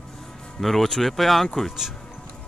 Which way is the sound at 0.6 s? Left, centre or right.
Centre.